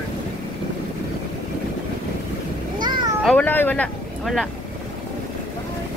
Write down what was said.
No. Oh, wala, ay, wala. Wala.